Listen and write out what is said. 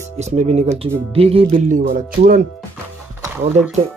इसमें भी निकल चुकी भीगी बिल्ली वाला चूरन। और देखते हैं।